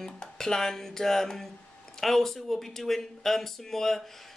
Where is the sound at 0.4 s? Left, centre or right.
Centre.